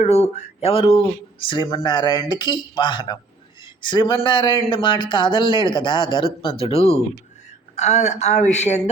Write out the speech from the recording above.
ఎవరు? శ్రీమన్నారాయణుడికి వాహనం. శ్రీమన్నారాయణుడి మాట కాదనలేడు కదా గరుత్మంతుడు. ఆ విషయంగా.